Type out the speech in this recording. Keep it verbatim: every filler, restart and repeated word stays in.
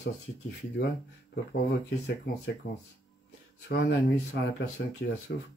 Sensitif idoine peut provoquer ses conséquences, soit en administrant à la personne qui la souffre.